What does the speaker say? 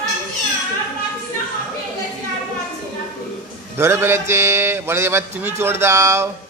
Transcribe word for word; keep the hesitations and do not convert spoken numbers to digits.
ধরে ফেলেছে, বলে এবার তুমি চোর দাও।